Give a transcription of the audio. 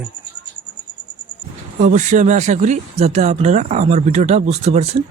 অবশ্যই আমি আশা করি যাতে আপনারা আমার ভিডিওটা বুঝতে পারছেন।